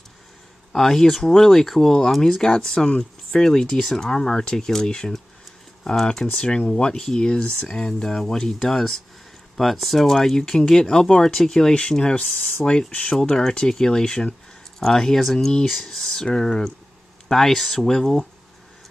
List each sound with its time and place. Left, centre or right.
0.7 s speech: centre
6.3 s speech: centre